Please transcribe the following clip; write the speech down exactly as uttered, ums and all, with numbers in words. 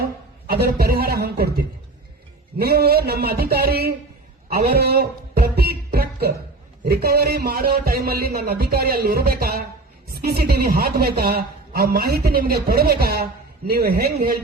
ಅದರ ಪರಿಹಾರ ಹಂಗ್ ಕೊಡ್ತೀನಿ. ನೀವು ನಮ್ಮ ಅಧಿಕಾರಿ ಅವರು ಪ್ರತಿ ಟ್ರಕ್ ರಿಕವರಿ ಮಾಡೋ ಟೈಮಲ್ಲಿ ನನ್ನ ಅಧಿಕಾರಿ ಅಲ್ಲಿ ಇರ್ಬೇಕಾ, ಸಿಸಿಟಿವಿ ಹಾಕ್ಬೇಕಾ, ಆ ಮಾಹಿತಿ ನಿಮ್ಗೆ ಕೊಡ್ಬೇಕಾ, ನೀವು ಹೆಂಗ್ ಹೇಳ್.